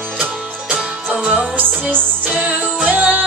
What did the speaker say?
Oh, Sister Willow.